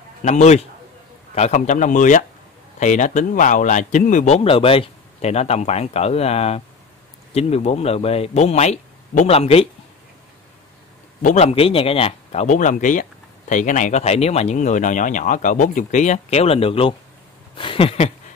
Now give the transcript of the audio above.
50, cỡ 0.50 á, thì nó tính vào là 94 lb, thì nó tầm khoảng cỡ 94 lb, 4 mấy, 45 kg. 45 kg nha cả nhà, cỡ 45 kg á. Thì cái này có thể nếu mà những người nào nhỏ nhỏ cỡ 40 kg á, kéo lên được luôn.